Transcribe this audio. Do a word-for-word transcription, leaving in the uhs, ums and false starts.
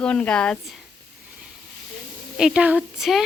গাছ। এটা হচ্ছে।